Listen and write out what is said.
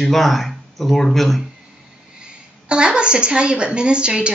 July, the Lord willing. Allow us to tell you what ministry